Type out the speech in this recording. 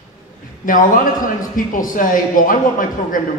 Now, a lot of times people say, well, I want my program to